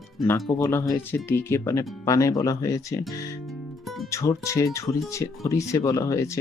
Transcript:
নাকো বলা হয়েছে, দিকে পানে পানে বলা হয়েছে, ঝরছে ঝরিছে খরিছে বলা হয়েছে।